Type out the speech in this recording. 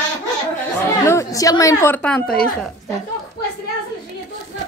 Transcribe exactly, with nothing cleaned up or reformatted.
Nu, cel mai important este. Dar tot păstrează-l și e tot.